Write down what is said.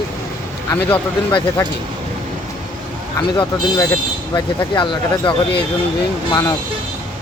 আমি যতদিন বেঁচে থাকি, আল্লাহর কাছে দোয়া করি এই জন্য মানব।